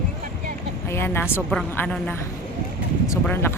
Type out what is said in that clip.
Ayan na, sobrang ano na. Sobrang lakas.